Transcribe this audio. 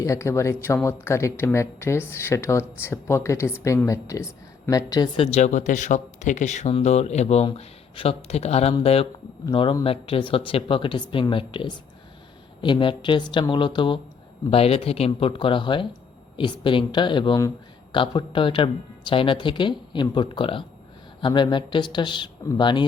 একেবারে চমৎকার একটি ম্যাট্রেস, সেটা হচ্ছে pocket spring mattress. ম্যাট্রেসের জগতে সব থেকে সুন্দর এবং সব থেকে আরামদায়ক নরম ম্যাট্রেস হচ্ছে pocket spring mattress. এই ম্যাট্রেসটা মূলত বাইরে থেকে ইম্পোর্ট করা হয় স্প্রিংটা, এবং কাপড়টাও এটা চায়না থেকে ইম্পোর্ট করা। আমরা ম্যাট্রেসটা বানিয়ে।